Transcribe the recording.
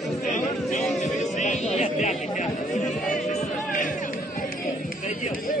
Нет, пятый, пятый.